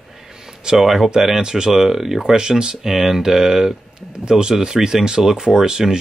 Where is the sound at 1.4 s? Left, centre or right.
Right.